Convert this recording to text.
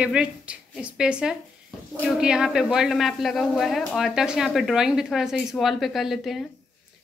Favourite space है क्योंकि यहाँ पे वर्ल्ड मैप लगा हुआ है और तक्ष यहाँ पे ड्राइंग भी थोड़ा सा इस वॉल पे कर लेते हैं।